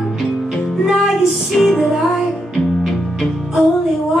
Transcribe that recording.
Now you see that I only want.